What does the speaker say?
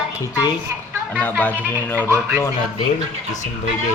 ખીચડી અને બાજરીનો રોટલો અને દૂધ. કિશનભાઈ બે.